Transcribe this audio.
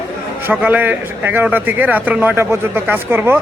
সকালে 11টা থেকে রাত্র 9টা পর্যন্ত কাজ করব।